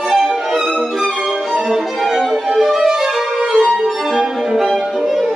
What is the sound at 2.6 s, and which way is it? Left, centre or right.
Violin, centre.